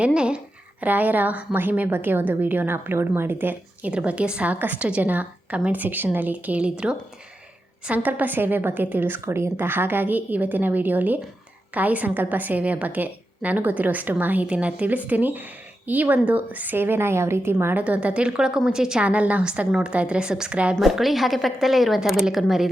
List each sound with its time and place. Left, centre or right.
0.0 s a sound: centre
0.9 s a woman's voice: right
9.2 s speech: right
9.6 s a woman's voice: right
17.8 s speech: right
19.0 s a woman's voice: right
20.7 s a woman's voice: centre